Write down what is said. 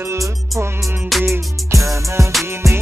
கொண்டேன் கனவினை.